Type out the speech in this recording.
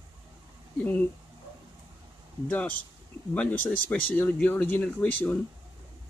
Yung the value satisfies the original equation.